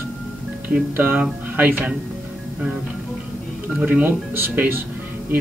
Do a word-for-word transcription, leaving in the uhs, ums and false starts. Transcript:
Keep the hyphen, uh, remove space.